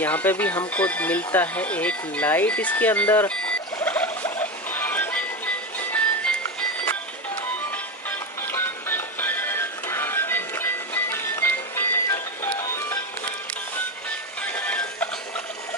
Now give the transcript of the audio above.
यहाँ पे भी हमको मिलता है एक लाइट इसके अंदर।